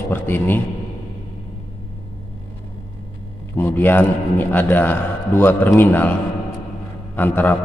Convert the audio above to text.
Seperti ini. Kemudian ini ada dua terminal antara.